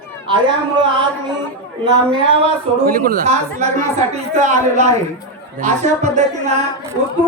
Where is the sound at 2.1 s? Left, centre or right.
Right.